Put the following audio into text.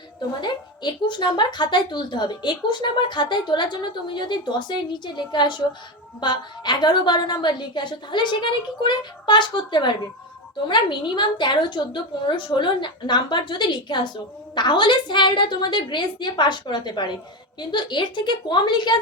তোমাদের 21 নাম্বার খাতায় তুলতে হবে। 21 নাম্বার খাতায় তোলার জন্য তুমি যদি 10-এর নিচে লিখে আসো বা 11-12 নাম্বার লিখে আসো, তাহলে সেখানে কি করে পাশ করতে পারবে? তোমরা মিনিমাম 13, 14, 15, 16 নাম্বার যদি লিখে আসো, তাহলে স্যাররা তোমাদের গ্রেস দিয়ে পাশ করাতে পারে। কিন্তু এর থেকে কম লিখে।